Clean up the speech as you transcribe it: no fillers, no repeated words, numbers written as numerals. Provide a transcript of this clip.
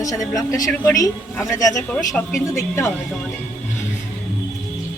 সাথে ব্লগটা শুরু করি। আমরা যা যা করবো সব কিন্তু দেখতে হবে তোমাদের।